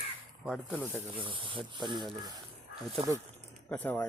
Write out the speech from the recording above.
वाढतलो त्याका खत पाणी घालू का. तर बघ कसा वाढ.